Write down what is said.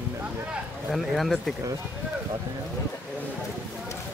එරන්දත් එක්ක.